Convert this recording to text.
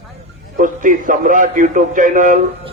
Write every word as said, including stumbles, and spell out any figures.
कुस्ती सम्राट YouTube channel.